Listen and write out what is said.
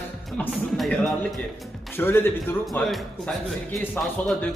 Aslında yararlı ki. Şöyle de bir durum var. Sen sirkeyi sağa sola dök.